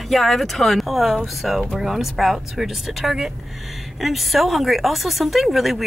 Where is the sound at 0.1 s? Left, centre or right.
Centre.